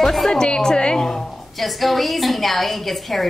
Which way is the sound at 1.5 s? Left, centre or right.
Centre.